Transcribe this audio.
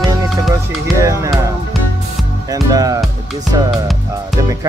Mr. Roshi here, and this the mechanic.